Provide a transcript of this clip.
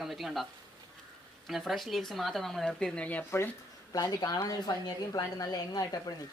പറ്റും. കണ്ടോ, fresh leaves മാത്രം നമ്മൾ നിർത്തിയിരുന്ന് കഴിഞ്ഞാൽ എപ്പോഴും പ്ലാന്റ് കാണാനൊരു ഭംഗിയായിരിക്കും, പ്ലാന്റ് നല്ല യങ്ങായിട്ട് എപ്പോഴും നിൽക്കും.